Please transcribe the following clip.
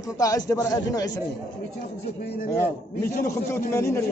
13 دابا 2020. 285 ريال. 285 ريال.